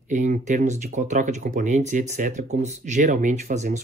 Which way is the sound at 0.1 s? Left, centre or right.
Right.